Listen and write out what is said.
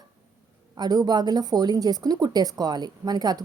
అడుగు భాగంలో ఫోల్డింగ్ చేసుకుని కుట్టేసుకోవాలి. మనకి.